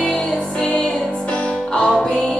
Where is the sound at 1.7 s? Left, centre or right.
Centre.